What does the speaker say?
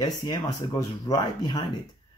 SCM muscle goes right behind it.